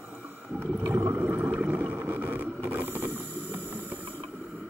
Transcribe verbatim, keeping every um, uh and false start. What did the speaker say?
(no speech)